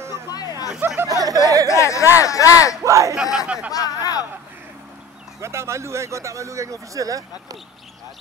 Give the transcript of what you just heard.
Rap, rap, rap. Kau tak malu eh, kau tak malu dengan official eh. Satu.